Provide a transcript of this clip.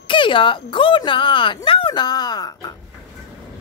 Kaya, go na! Now na!